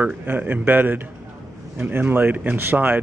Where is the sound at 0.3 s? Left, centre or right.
Right.